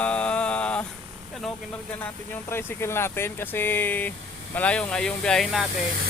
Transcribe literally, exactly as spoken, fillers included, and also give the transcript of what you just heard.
Ah, ano, kinarga natin yung tricycle natin kasi malayo nga yung biyahe natin.